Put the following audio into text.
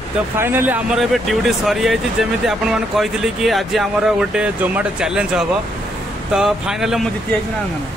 ତ ଫାଇନାଲି ଆମର ଏବେ ଡ୍ୟୁଟି ସରିଯାଇଛି। ଯେମିତି ଆପଣମାନେ କହିଥିଲି କି ଆଜି ଆମର ଗୋଟେ ଜୋମାଟୋ ଚ୍ୟାଲେଞ୍ଜ ହବ, ତ ଫାଇନାଲି ମୁଁ ଜିତି ଯାଇଛି ନା?